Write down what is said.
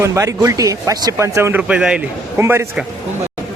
बारीक गुलटी आहे, 555 रुपये जायले. कुंभारीच का?